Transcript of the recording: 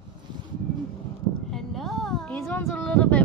Hello. These ones are a little bit